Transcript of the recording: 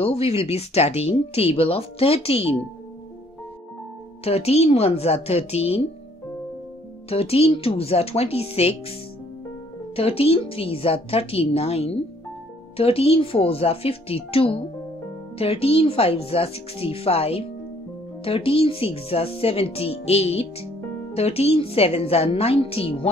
We will be studying table of 13. 13 ones are 13, 13 twos are 26, 13 threes are 39, 13 fours are 52, 13 fives are 65, 13 sixes are 78, 13 sevens are 91.